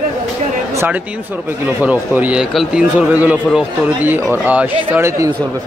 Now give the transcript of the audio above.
350 रुपये किलो फ़रोख्त हो रही है। कल 300 रुपये किलो फ़रोख्त हो रही थी और आज 350 रुपये।